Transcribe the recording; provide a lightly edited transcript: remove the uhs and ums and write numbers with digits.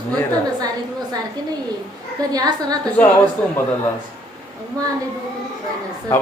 म्हणतो ना, सारे दिवस सारखे नाही, कधी असं राहतं. तुझा आवाज कोण बदलला आज? मला डोकं दुखू राहिलं.